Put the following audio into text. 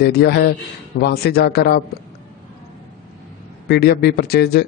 दे दिया है, वहाँ से जाकर आप PDF भी परचेज।